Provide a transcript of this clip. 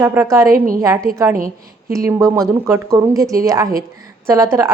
अशा प्रकारे मी ह्या ठिकाणी ही लिंबमधून कट करून घेतलेली आहेत. चला तर.